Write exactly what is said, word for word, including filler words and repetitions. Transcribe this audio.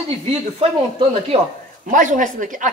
De vidro foi montando aqui, ó. Mais um restante aqui.